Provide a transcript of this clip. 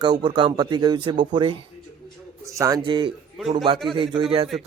ઉપર કામ પતી ગયું છે બપોરે, સાંજે થોડું બાકી થઈ, જોઈ રહ્યા છો.